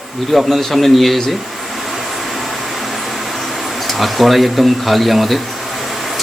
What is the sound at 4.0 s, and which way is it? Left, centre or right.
Speech, centre.